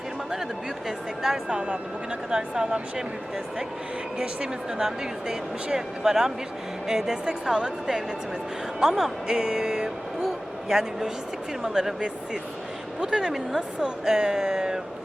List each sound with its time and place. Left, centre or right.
0.9 s speech: centre
1.5 s a woman's voice: right
4.8 s speech: centre
8.8 s a woman's voice: centre